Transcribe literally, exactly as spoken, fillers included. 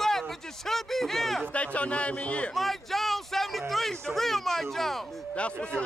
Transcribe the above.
At, but you should be here. State your name and year. Mike Jones, seventy-three, the real Mike Jones. That's what's up.